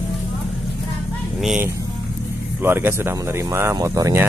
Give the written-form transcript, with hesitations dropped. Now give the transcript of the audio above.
Ini keluarga sudah menerima motornya.